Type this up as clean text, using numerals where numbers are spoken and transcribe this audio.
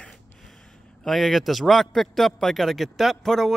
I gotta get this rock picked up. I gotta get that put away.